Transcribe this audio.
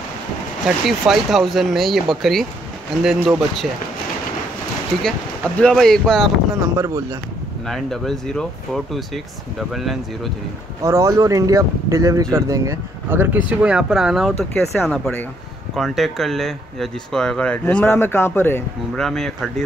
35,000 में ये बकरी एंड then 2 बच्चे हैं। ठीक है अब्दुल्ला भाई, एक बार आप अपना नंबर बोल दें। 9004269903। और all over India delivery कर देंगे। अगर किसी को यहाँ पर आना हो तो कैसे आना पड़ेगा? कांटेक्ट कर ले, या जिसको अगर एड्रेस मुंब्रा में कहाँ पर है? मुंब्रा में एक हड्डी।